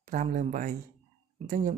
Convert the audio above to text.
5លើ8អញ្ចឹងខ្ញុំ